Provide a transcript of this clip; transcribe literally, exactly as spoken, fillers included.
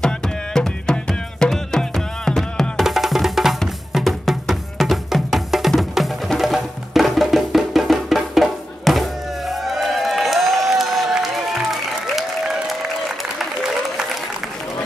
(no speech)